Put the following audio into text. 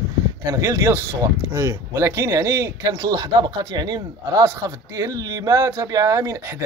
كان غير ديال الصغر. ولكن يعني كانت اللحظة بقات يعني راسخة في الذهن اللي ما تبعها من احداث.